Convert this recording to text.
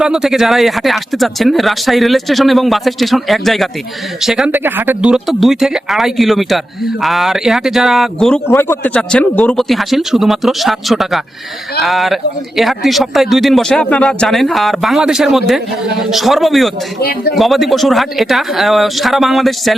প্রান্ত থেকে যারা এই হাটে আসতে চাচ্ছেন, রাজশাহী রেল স্টেশন এবং বাস স্টেশন এক জায়গাতে, সেখান থেকে হাটের দূরত্ব 2 থেকে 2.5 কিলোমিটার। আর এ হাটে যারা গরু ক্রয় করতে চাচ্ছেন, গরু প্রতি হাসিল শুধুমাত্র 700 টাকা। আর এ হাটটি সপ্তাহে 2 দিন বসে, আপনারা জানেন। আর বাংলাদেশের মধ্যে সর্ববৃহৎ গবাদি পশুর হাট এটা, সারা বাংলাদেশ।